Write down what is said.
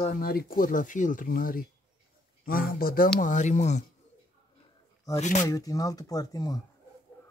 N-are cod la filtru, n-are. Ah, ba da, mă, are, mă. Are, mă, eu în altă parte, mă.